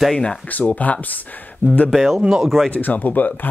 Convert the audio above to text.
Danax, or perhaps the Bill, not a great example, but